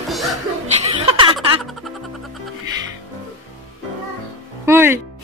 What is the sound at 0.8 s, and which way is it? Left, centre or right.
Chuckle, centre.